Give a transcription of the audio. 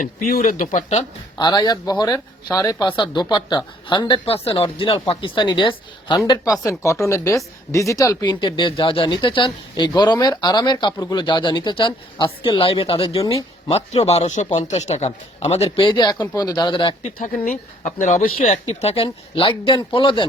পিওরের দোপাট্টা, 2.5 হাত বহরের 5.5 হাত দোপাট্টা, 100% original Pakistani dress, 100% কটনের ড্রেস, ডিজিটাল প্রিন্টের ড্রেস। যা যা নিতে চান, এই গরমের আরামের কাপড়গুলো যা যা নিতে চান, আজকের লাইভে তাদের জন্য মাত্র 1250 টাকা। আমাদের পেজে এখন পর্যন্ত যারা যারা অ্যাক্টিভ থাকেননি, আপনারা অবশ্যই অ্যাক্টিভ থাকেন, লাইক দেন, ফলো দেন।